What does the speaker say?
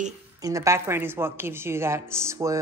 In the background is what gives you that swirl.